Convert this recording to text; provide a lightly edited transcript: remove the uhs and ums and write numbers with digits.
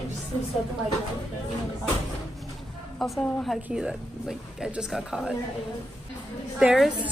Also, high key that like I just got caught. There's